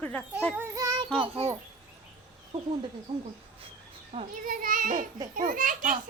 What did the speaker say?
हां, हो, फुंकून दे, फुंकून. हां, दे दे, हो, हां.